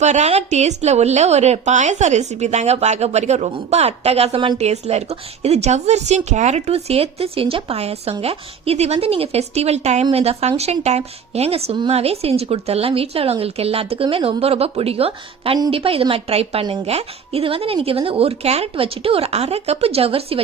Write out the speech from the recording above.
சூப்பரான டேஸ்ட்ல உள்ள ஒரு பாயசம் ரெசிபி தாங்க பார்க்க போறீங்க. ரொம்ப அட்டகாசமான டேஸ்ட்ல இருக்கும். இது ஜவ்வரிசியும் கேரட்டும் சேர்த்து செஞ்ச பாயாசங்க. இது வந்து நீங்க ஃபெஸ்டிவல் டைம், இந்த ஃபங்க்ஷன் டைம் ஏங்க சும்மாவே செஞ்சு கொடுத்துடலாம். வீட்டில் உள்ளவங்களுக்கு எல்லாத்துக்குமே ரொம்ப ரொம்ப பிடிக்கும். கண்டிப்பாக இது மாதிரி ட்ரை பண்ணுங்க. இது வந்து இன்னைக்கு வந்து ஒரு கேரட் வச்சுட்டு ஒரு அரை கப்பு ஜவ்வரிசி.